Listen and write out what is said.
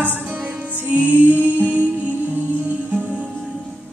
Possibility.